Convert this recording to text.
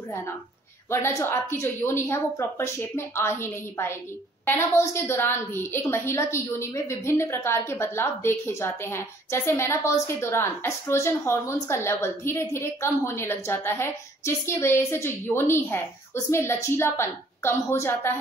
रहना, वरना जो आपकी जो योनि है वो प्रॉपर शेप में आ ही नहीं पाएगी। मेनोपॉज के दौरान भी एक महिला की योनि में विभिन्न प्रकार के बदलाव देखे जाते हैं। जैसे मेनोपॉज के दौरान एस्ट्रोजन हार्मोन्स का लेवल धीरे धीरे कम होने लग जाता है, जिसकी वजह से जो योनि है उसमें लचीलापन कम हो जाता है।